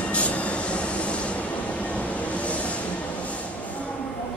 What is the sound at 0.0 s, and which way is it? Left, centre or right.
Vehicle, left.